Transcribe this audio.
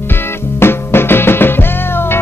Creo.